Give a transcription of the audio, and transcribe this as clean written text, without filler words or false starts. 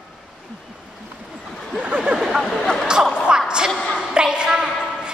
ของขวัญฉันไร้ค่า